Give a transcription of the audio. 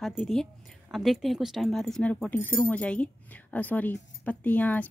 खाद दे दी है। अब देखते हैं कुछ टाइम बाद इसमें रिपोर्टिंग शुरू हो जाएगी, सॉरी पत्तियाँ।